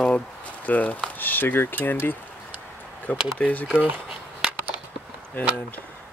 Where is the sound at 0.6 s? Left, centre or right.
Left.